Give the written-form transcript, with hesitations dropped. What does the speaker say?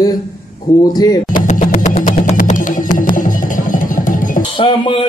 ครูเทพ มือ